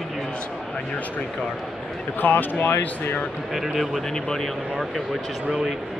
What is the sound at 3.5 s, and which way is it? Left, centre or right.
Speech, centre.